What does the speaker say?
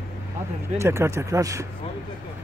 Tekrar tekrar.